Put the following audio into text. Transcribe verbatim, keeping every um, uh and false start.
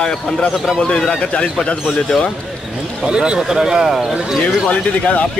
पंद्रह सत्रह बोलते हो, इधर आकर चालीस पचास बोल देते हो। पंद्रह सत्रह का ये भी क्वालिटी दिखा आपके।